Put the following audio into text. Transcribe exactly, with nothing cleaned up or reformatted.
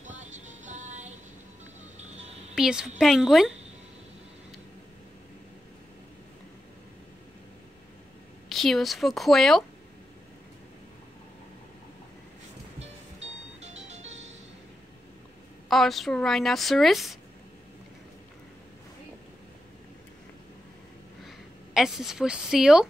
P is for penguin. Q is for quail. R is for rhinoceros. S is for seal.